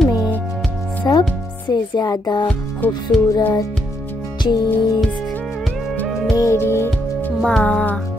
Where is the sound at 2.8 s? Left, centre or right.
Left.